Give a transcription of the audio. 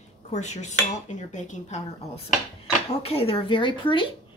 Of course, your salt and your baking powder also. Okay, they're very pretty.